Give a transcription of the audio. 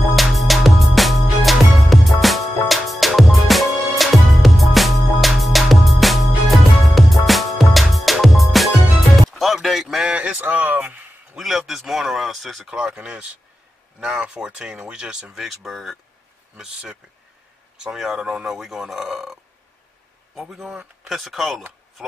Update, man. It's we left this morning around 6 o'clock and it's 9:14 and we just in Vicksburg, Mississippi. Some of y'all that don't know, we going to what we going? Pensacola, Florida.